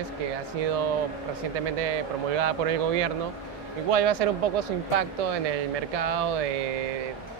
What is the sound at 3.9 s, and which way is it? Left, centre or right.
Speech, right.